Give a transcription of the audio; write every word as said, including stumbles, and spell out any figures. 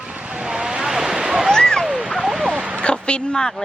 เขาฟินมากเลย